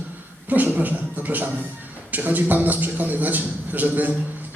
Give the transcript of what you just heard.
Proszę, proszę, zapraszamy. Przychodzi pan nas przekonywać, żeby